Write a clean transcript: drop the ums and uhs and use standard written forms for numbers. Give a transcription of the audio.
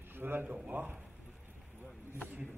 Cheval de roi, issu de